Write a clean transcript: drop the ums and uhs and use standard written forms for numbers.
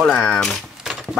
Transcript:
Là.